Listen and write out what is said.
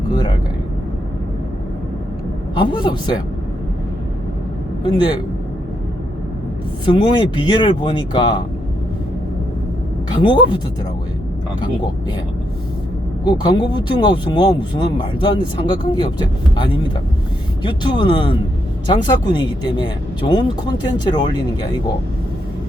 그걸 알까요? 아무것도 없어요. 근데 성공의 비결을 보니까 광고가 붙었더라고요. 광고. 예. 그 광고 붙은 거하고 성공하고 무슨 말도 안 되는 상관관계 없죠. 아닙니다. 유튜브는 장사꾼이기 때문에 좋은 콘텐츠를 올리는 게 아니고.